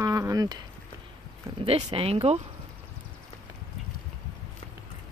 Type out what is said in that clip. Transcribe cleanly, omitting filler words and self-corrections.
From this angle.